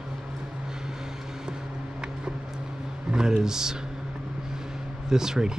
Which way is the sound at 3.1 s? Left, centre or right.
Centre.